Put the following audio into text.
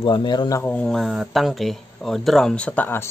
Meron akong tangke o drum sa taas.